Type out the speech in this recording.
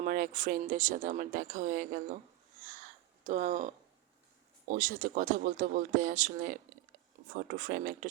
আমার এক ফ্রেন্ডের সাথে আমার দেখা হয়ে গেল। তো ওর সাথে কথা বলতে বলতে আসলে ফটো ফ্রেমে একটা।